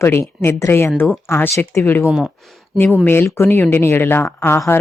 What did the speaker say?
నిద్రయందు ఆసక్తి విడువుము. నీవు మేల్కొని ఉండిన ఎడల ఆహార.